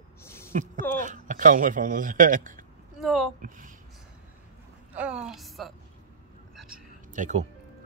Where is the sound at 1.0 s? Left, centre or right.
Right.